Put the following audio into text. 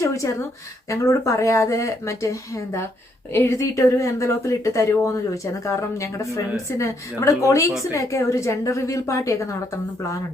ചോദിച്ചായിരുന്നു, ഞങ്ങളോട് പറയാതെ മറ്റേ എന്താ എഴുതിയിട്ടൊരു എൻവലോപ്പിൽ ഇട്ട് തരുമോ എന്ന് ചോദിച്ചായിരുന്നു. കാരണം ഞങ്ങളുടെ ഫ്രണ്ട്സിന്, നമ്മുടെ കൊളീഗ്സിനൊക്കെ ഒരു ജെൻഡർ റിവീൽ പാർട്ടിയൊക്കെ നടത്തണം എന്ന് പ്ലാൻ.